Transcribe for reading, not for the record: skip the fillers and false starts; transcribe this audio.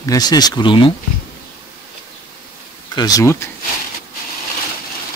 Găsesc vreunul căzut.